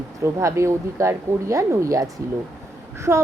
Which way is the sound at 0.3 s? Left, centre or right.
Right.